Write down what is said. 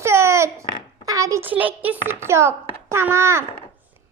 Süt. Abi, çilekli süt yok. Tamam.